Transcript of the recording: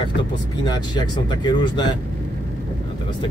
to pospinać, jak są takie różne. A teraz te